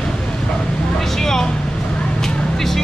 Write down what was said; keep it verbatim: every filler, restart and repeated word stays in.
这箱哦，这箱。